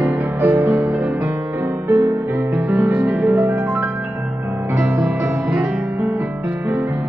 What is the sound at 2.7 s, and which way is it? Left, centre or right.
Music, right.